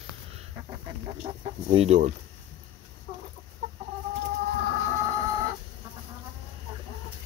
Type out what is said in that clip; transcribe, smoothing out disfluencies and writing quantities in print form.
What are you doing?